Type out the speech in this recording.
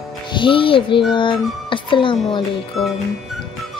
Hey everyone, আসসালামু আলাইকুম।